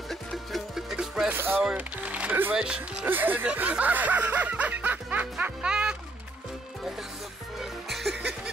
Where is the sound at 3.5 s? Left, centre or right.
Right.